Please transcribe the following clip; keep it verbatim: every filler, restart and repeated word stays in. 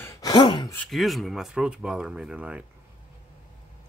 Excuse me, my throat's bothering me tonight.